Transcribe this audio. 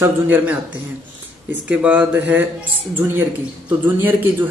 सब जूनियर में आते हैं। इसके बाद है जूनियर की, तो जूनियर की जो